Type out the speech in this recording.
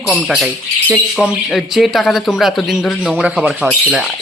কম টাকায়, যে টাকাতে তোমরা এতদিন ধরে নোংরা খাবার খাওয়াচ্ছিলে।